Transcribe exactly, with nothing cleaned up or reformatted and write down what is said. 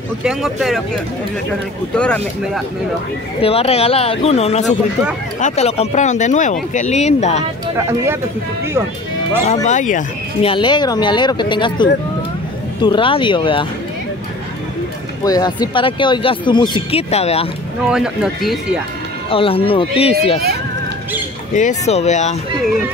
Tengo, pero que la agricultora me, me, la, me lo... ¿Te va a regalar alguno? ¿No has suscrito? Ah, te lo compraron de nuevo. Qué linda. Ah, vaya. Me alegro, me alegro que tengas tu, tu radio, vea. Pues así para que oigas tu musiquita, vea. No, no, noticia. O las noticias. Eso, vea. Sí.